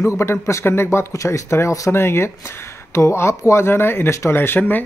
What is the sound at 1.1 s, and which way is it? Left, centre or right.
Speech, left.